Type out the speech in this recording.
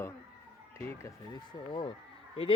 ঠিক আছে, দেখছো? ও।